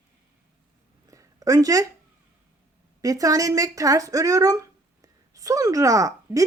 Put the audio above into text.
Önce bir tane ilmek ters örüyorum. Sonra bir